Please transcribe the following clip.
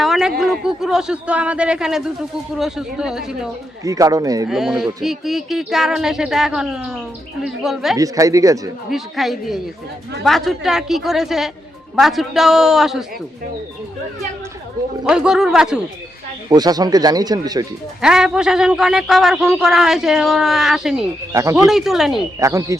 অনেকগুলো কুকুর অসুস্থ, আমাদের এখানে দুটো কুকুর অসুস্থ হয়েছিল। কি কারণে এগুলো মনে করছেন? কি কি কি কারণে সেটা এখন পুলিশ বলবে। বিষ খাই দিয়ে গেছে? বিষ খাইয়ে দিয়ে গেছে। বাছুরটা কি করেছে, বাছুরটাও অসুস্থ, ওই গরুর বাছুর। প্রশাসনকে জানিয়েছেন বিষয়টি? হ্যাঁ, প্রশাসনকে অনেক কবার ফোন করা হয়েছে, ওরা আসেনি, ফোনই তোলেনি। এখন কি?